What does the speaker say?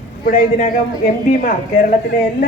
ഇവിടെ ഇതിനകം MP-മാർ കേരളത്തിലെ എല്ലാ